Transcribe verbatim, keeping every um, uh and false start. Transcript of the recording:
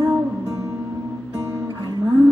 我好吗？